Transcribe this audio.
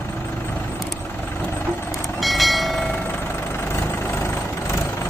(no speech)